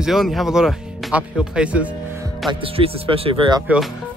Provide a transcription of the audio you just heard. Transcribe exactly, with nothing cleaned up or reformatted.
Zealand, you have a lot of uphill places, like the streets especially very uphill.